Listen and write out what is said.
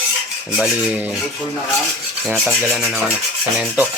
Bali, tinatanggalan na ng ano, semento.